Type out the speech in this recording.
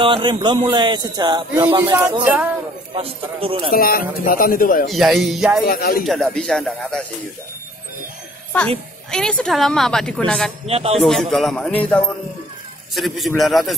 Rawan remblong mulai sejak berapa meter? Pas turunan. Setelah jembatan itu, Pak, ya? Iya, ini sudah tidak bisa, tidak ngatasi sudah. Pak, ini sudah lama, Pak, digunakan? Tahun sudah lama. Ini tahun 1900.